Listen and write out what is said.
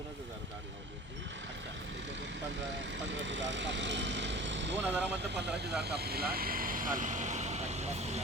2000 झाड लावली होती. त्याच्यातून 1500 झाड कापले. 2000मधलं 1500 झाड कापणीला आलं.